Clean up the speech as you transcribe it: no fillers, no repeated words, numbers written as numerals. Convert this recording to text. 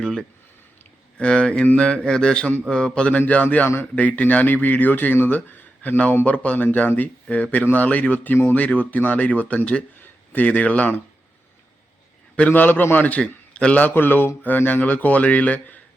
ഇന്ന് ഏകദേശം 15-ാം തീയതിയാണ് ഡേറ്റ്. ഞാൻ ഈ വീഡിയോ ചെയ്യുന്നത് നവംബർ 15-ാം തീയതി. പെരുന്നാൾ 23, 24, 25 തീയതികളിലാണ്. പെരുന്നാൾ പ്രമാണിച്ച് എല്ലാ കൊല്ലവും ഞങ്ങൾ കോലഴിയിലെ